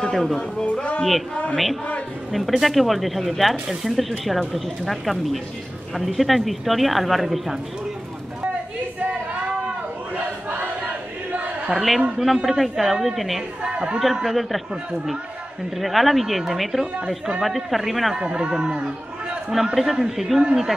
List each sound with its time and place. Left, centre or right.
0.1 s a man's voice: centre
1.3 s a woman's voice: left
2.3 s speech: centre
11.7 s speech: centre
13.6 s a woman's voice: right
14.2 s speech: centre
15.8 s speech: centre
18.1 s speech: centre